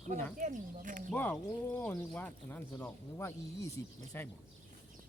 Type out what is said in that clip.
คือหยัง เจนบ่แม่น บ่โอ้นึกว่าอันนั้นสะดอกนึกว่า E 20ไม่ใช่บ่